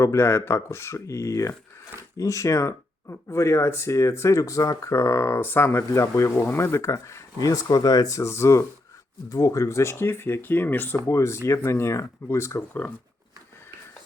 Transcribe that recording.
Виробляє також і інші варіації. Цей рюкзак саме для бойового медика. Він складається з двох рюкзачків, які між собою з'єднані блискавкою.